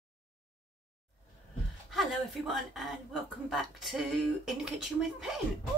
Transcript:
Hello everyone and welcome back to In the Kitchen with Pen.